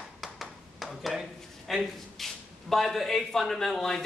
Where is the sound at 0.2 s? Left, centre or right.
Centre.